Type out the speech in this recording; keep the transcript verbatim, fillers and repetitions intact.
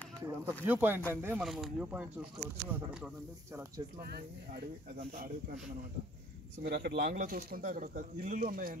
ఇదంతా view point అండి. మనము వ్యూ పాయింట్ చూసుకోవచ్చు. అక్కడ చూడండి చాలా చెట్లు ఉన్నాయి, అడవి, అదంతా అడవి ప్రాంతం అనమాట. సో మీరు అక్కడ లాంగ్లో చూసుకుంటే అక్కడ ఒక ఇల్లులు ఉన్నాయండి.